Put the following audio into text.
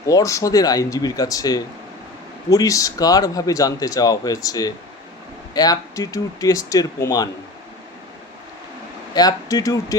পর্ষদের আইনজীবীর কাছে পরিষ্কারভাবে জানতে চাওয়া হয়েছে অ্যাপটিটিউড টেস্টের প্রমাণ। অ্যাপটিটিউড।